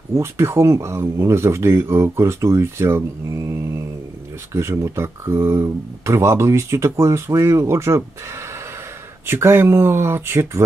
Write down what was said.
Успіхом. Вони завжди користуються, скажімо так, привабливістю такою своєю. Отже, чекаємо четвер.